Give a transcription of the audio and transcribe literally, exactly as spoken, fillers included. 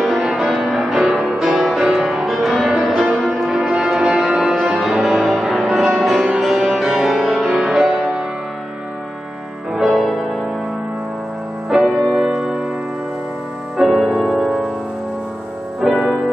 (no speech)